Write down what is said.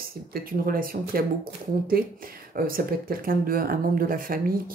C'est peut-être une relation qui a beaucoup compté. Ça peut être un membre de la famille.